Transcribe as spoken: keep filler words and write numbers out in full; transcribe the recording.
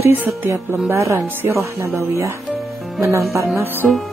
Dari setiap lembaran Sirah Nabawiyah menampar nafsu.